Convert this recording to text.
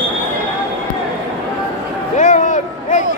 Bear hug. Hey.